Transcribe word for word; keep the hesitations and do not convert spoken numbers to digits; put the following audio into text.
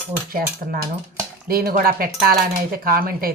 Post చేస్తున్నాను. దీన్ని కూడా పెట్టాలని అయితే కామెంట్ అయితే.